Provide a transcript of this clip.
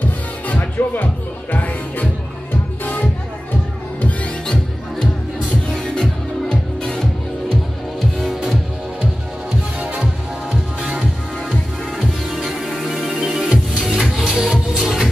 А что вы обсуждаете?